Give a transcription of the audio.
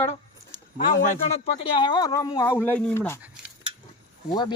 આ ઓયકણ જ પકડ્યા હે હો, રમું આવું લઈને હમણાં.